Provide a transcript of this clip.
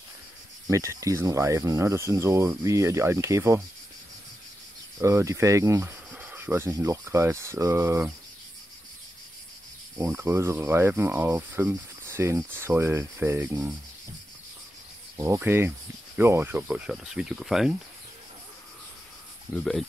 Mit diesen Reifen. Ne? Das sind so wie die alten Käfer. Die Felgen, ich weiß nicht, ein Lochkreis und größere Reifen auf 15 Zoll Felgen. Okay, ja, ich hoffe, euch hat das Video gefallen. Wir beenden.